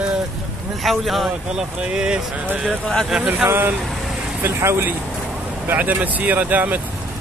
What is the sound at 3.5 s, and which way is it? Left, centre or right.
Speech, right.